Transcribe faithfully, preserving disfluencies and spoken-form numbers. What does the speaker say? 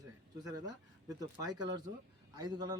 చూసారు కదా, with five colours, ఐదు కలర్.